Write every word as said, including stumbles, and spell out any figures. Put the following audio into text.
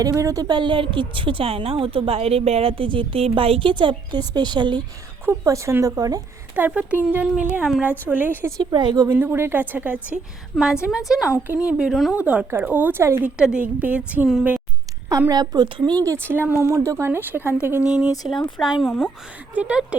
বাইরে বেরোতে পারলে আর কিচ্ছু চায় না। ও তো বাইরে বেড়াতে যেতে, বাইকে চাপতে স্পেশালি খুব পছন্দ করে। তারপর তিনজন মিলে আমরা চলে এসেছি প্রায় গোবিন্দপুরের কাছাকাছি। মাঝে মাঝে না ওকে নিয়ে বেরোনোও দরকার, ও চারিদিকটা দেখবে, চিনবে। আমরা প্রথমেই গেছিলাম মোমোর দোকানে, সেখান থেকে নিয়ে নিয়েছিলাম ফ্রাই মোমো, যেটা।